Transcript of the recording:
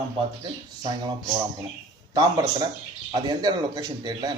பார்த்துட்டு சாயங்காலம் ப்ரோக்ராம் போகணும் தாம்பரத்தில். அது எந்த இடம் லொக்கேஷன் தெரியல.